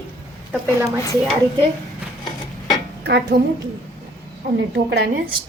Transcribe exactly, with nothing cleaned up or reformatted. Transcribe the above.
તપેલામાં છે આ રીતે કાંઠો મૂકી અને ઢોકળાને.